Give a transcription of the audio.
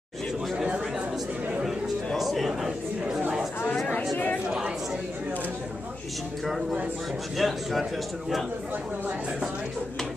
My good friend is Mr. Right here. Is she currently? Yeah. Contested? Yeah.